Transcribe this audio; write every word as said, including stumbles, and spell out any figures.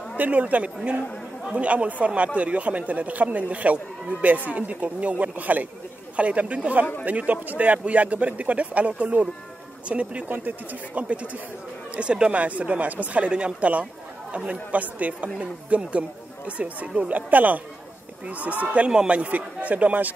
Te loolu tamit, ñun bu ñu amul formateur yoo xamante ne xam nañ li xew, yu bees yi, indi ko ñëw wan ko xale yi, xale yi tam duñ ko xam, dañuy topp ci théâtre bu yàgg ba rek di ko def, alors que loolu ce n'est plus compétitif compétitif Et c'est dommage, c'est dommage, parce que xale yi dañu am talent, am nañ Pastef, am nañu gëm-gëm, et c'est c'est loolu ak talent, et puis c'est c'est tellement magnifique, c'est dommage.